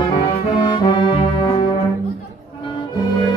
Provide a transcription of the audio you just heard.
(no speech)